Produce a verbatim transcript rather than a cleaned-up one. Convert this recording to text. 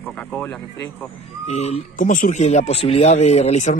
Coca-Cola, refresco. ¿Cómo surge la posibilidad de realizar una